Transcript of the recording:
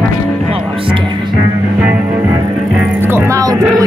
Wow, that was scary. It's got loud voice.